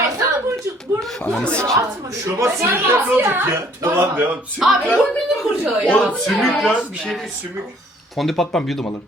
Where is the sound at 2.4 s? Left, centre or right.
Right.